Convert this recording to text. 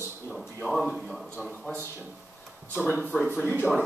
You know, beyond the beyond, it was unquestioned. So for you, Johnny,